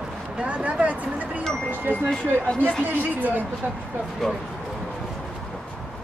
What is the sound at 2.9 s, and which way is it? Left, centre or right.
Speech, right.